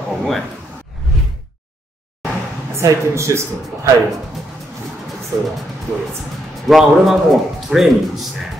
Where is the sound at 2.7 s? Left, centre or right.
Right.